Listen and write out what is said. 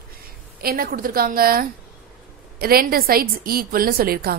என்ன கொடுத்துருக்காங்க? ரெண்டு சைட்ஸ் ஈக்குவல்னு சொல்லியிருக்காங்க.